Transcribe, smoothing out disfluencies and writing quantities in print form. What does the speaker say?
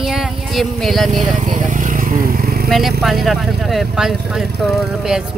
है, ये मेला नहीं रखेगा। मैंने 5 लाख 500 रुपया।